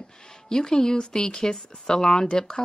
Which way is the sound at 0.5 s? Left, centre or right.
Left.